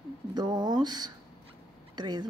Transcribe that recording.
2, 3.